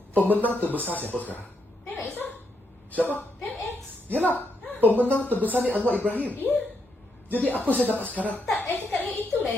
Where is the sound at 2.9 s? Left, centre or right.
Left.